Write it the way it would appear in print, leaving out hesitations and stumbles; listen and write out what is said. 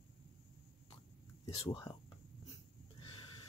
This will help.